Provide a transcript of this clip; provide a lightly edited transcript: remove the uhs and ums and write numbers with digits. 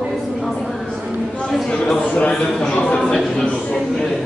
Biraz şurayla temas etsek güzel olur.